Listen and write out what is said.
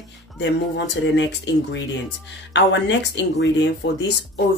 Then move on to the next ingredient. Our next ingredient for this